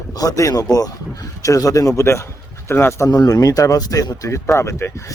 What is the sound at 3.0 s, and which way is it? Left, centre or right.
Speech, left.